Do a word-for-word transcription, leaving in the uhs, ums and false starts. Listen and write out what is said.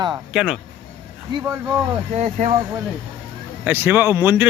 কেন? কি বলবো, সে সেবক বলে। সেবা ও মন্দিরে।